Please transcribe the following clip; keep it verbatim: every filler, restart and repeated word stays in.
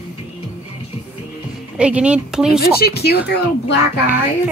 Hey, can you please? Isn't she cute with her little black eyes?